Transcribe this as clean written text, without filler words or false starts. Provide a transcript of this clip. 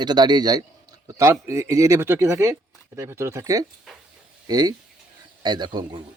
এটা দাঁড়িয়ে যায়। তো তার এর ভেতরে কী থাকে? এটার ভেতরে থাকে এই দেখো অঙ্কুরগুলো।